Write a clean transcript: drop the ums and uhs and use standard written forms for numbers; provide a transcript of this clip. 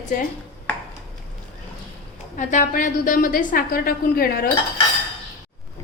आता आपण या दुधामध्ये साखर टाकून घेणार आहोत.